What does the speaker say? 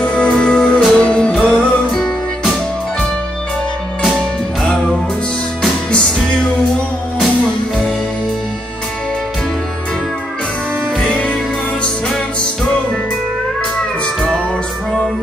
Love. I wish you still want me. He must have stolen the stars from.